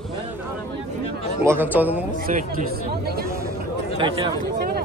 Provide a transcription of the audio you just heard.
Bular qancha aytildi? 800. Taka.